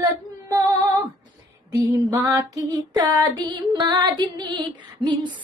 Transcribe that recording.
Mo. Di makita, di madinig, minsan.